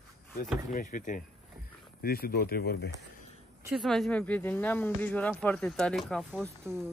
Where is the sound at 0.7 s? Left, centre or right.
Left.